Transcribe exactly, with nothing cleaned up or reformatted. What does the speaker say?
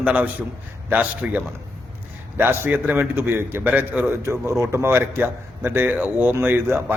എന്താണ് ആവശ്യം? രാഷ്ട്രീയമാണ്. രാഷ്ട്രീയത്തിന് വേണ്ടി ഇത് ഉപയോഗിക്കുക. ഇവരെ റോട്ടുമ്മ വരയ്ക്കുക, എന്നിട്ട് ഓം എന്ന് എഴുതുക.